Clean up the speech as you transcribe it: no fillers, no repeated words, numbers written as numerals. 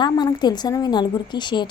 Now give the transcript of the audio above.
మనకు తెలిసినవి నలుగురికి షేర్.